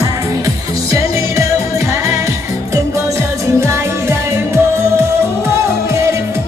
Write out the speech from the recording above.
绚丽的舞台，灯光照进来。